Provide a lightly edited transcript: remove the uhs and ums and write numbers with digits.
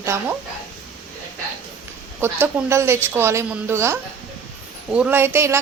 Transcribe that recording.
కొత్త కుండలు తెచ్చుకోవాలి ముందుగా. ఊర్లో అయితే ఇలా.